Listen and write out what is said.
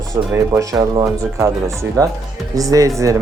Ve başarılı oyuncu kadrosuyla izleyicilerimiz.